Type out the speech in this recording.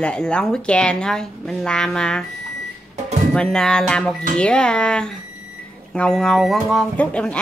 Long weekend thôi, mình làm một dĩa ngầu ngầu ngon ngon chút để mình.